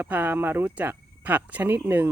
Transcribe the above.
พามารู้จักผักชนิดหนึ่ง